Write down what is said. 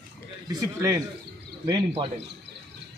Discipline main important.